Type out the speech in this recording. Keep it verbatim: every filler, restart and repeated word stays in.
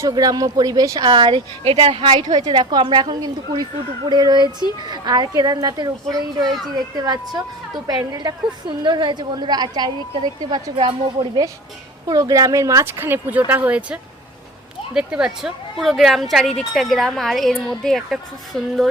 গ্রাম্য পরিবেশ। আর এটার হাইট হয়েছে দেখো, আমরা এখন কিন্তু কুড়ি ফুট উপরে রয়েছি আর কেদারনাথের উপরেই রয়েছি, দেখতে পাচ্ছ। তো প্যান্ডেলটা খুব সুন্দর হয়েছে বন্ধুরা। আর চারিদিকটা দেখতে পাচ্ছ গ্রাম্য পরিবেশ, পুরো গ্রামের মাঝখানে পুজোটা হয়েছে, দেখতে পাচ্ছ পুরো গ্রাম, চারিদিকটা গ্রাম, আর এর মধ্যে একটা খুব সুন্দর।